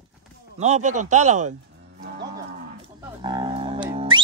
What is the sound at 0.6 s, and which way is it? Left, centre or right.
Speech, right.